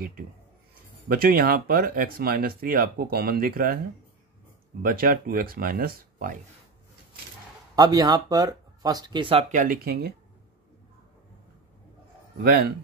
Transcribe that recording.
बच्चों, यहाँ पर x minus 3 आपको कॉमन दिख रहा है, बचा 2x minus 5। अब यहाँ पर फर्स्ट केस आप क्या लिखेंगे, व्हेन।